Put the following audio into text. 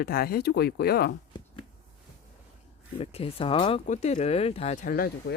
다 해주고 있고요. 이렇게 해서 꽃대를 다 잘라주고요.